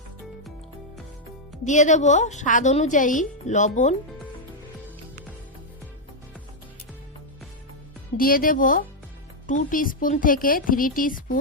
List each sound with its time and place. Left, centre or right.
1.6 s a woman's voice: left
8.2 s speech: left